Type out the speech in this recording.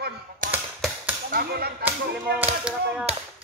Tago lang, tago. Mo tira kaya.